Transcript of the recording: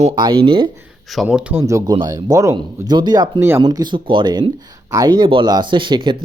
আইনে সমর্থনযোগ্য নয়। বরং যদি আপনি এমন কিছু করেন, আইনে বলা আছে, সেক্ষেত্রে।